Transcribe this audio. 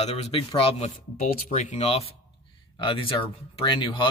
There was a big problem with bolts breaking off. These are brand new hubs.